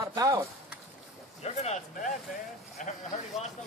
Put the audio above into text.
Lot of power. Juggernaut's mad, man. I heard he lost.